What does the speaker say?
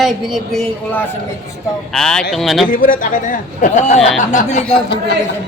Ay, binibigay ko lang sa may discount. Ah, itong ano. Bili mo na, akin na yan. Oo, pag nabili ko, bibigay sa